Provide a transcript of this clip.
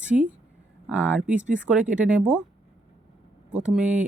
আর piece piece করে কেটে নেব। প্রথমে।